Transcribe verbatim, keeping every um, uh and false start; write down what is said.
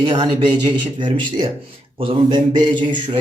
Hani B C eşit vermişti ya. O zaman ben B C'yi şuraya